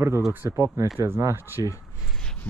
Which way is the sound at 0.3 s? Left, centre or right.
Right.